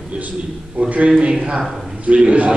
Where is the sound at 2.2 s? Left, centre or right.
Right.